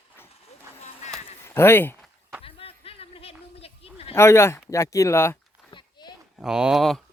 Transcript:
เฮ้ย เอาอย่าอยากกินเหรอ อ๋อ